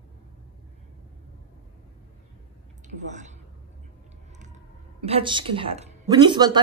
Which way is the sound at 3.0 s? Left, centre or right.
Centre.